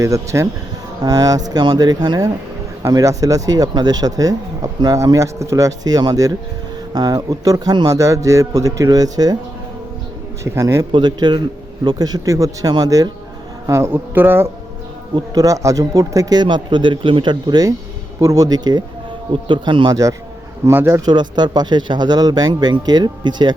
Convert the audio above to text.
যাচ্ছেন। আজকে আমাদের এখানে আমি রাসেল আছি আপনাদের সাথে। আমি আজকে চলে আসছি আমাদের উত্তরখান মাজার যে প্রজেক্টটি রয়েছে সেখানে। প্রজেক্টের লোকেশনটি হচ্ছে আমাদের উত্তরা আজমপুর থেকে মাত্র 1.5 কিলোমিটার দূরে পূর্ব দিকে উত্তরখান মাজার চৌরাস্তার পাশে শাহজালাল ব্যাংকের পিছে।